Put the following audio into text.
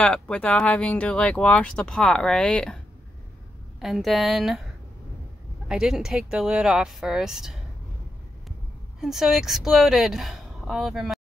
Up without having to like wash the pot, right? And then I didn't take the lid off first. And so it exploded all over my